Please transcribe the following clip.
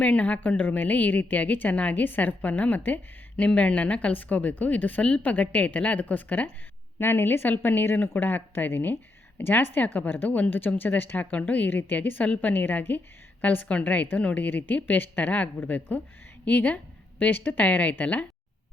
ನಿಂಬೆಹಣ್ಣು ಹಾಕೊಂಡ್ರ ಮೇಲೆ ಈ ರೀತಿಯಾಗಿ ಚೆನ್ನಾಗಿ ಸರ್ಫನ್ನು ಮತ್ತು ನಿಂಬೆಹಣ್ಣನ್ನು ಕಲಿಸ್ಕೋಬೇಕು. ಇದು ಸ್ವಲ್ಪ ಗಟ್ಟಿ ಆಯ್ತಲ್ಲ, ಅದಕ್ಕೋಸ್ಕರ ನಾನಿಲ್ಲಿ ಸ್ವಲ್ಪ ನೀರನ್ನು ಕೂಡ ಹಾಕ್ತಾಯಿದ್ದೀನಿ. ಜಾಸ್ತಿ ಹಾಕೋಬಾರ್ದು, ಒಂದು ಚಮಚದಷ್ಟು ಹಾಕ್ಕೊಂಡು ಈ ರೀತಿಯಾಗಿ ಸ್ವಲ್ಪ ನೀರಾಗಿ ಕಲಿಸ್ಕೊಂಡ್ರೆ ಆಯಿತು. ನೋಡಿ, ಈ ರೀತಿ ಪೇಸ್ಟ್ ಥರ ಆಗಿಬಿಡಬೇಕು. ಈಗ ಪೇಸ್ಟ್ ತಯಾರಾಯ್ತಲ್ಲ.